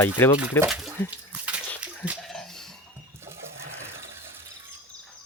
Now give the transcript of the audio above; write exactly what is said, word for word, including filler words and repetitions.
इकडे बघ, इकडे बघ.